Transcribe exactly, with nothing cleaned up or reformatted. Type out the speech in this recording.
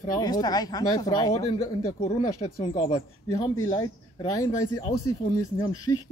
Frau hat, meine Frau hat in der, in der Corona-Station gearbeitet. Wir haben die Leute reihenweise ausliefern müssen. Wir haben Schichten.